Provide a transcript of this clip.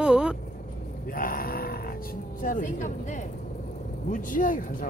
야, 진짜로 이게 무지하게 간사.